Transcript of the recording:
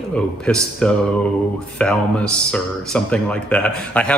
Opistophthalmus or something like that.